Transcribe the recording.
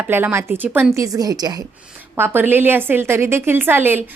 आपल्याला मातीची पंतीच घ्यायची आहे. वापरलेली असेल तरी देखील चालेल.